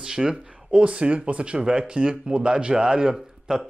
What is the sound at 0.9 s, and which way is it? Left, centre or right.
Speech, right.